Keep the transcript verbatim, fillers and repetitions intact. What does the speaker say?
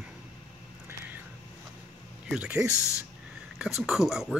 Here's the case. Got some cool artwork.